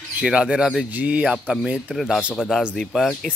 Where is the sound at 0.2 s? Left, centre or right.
Centre.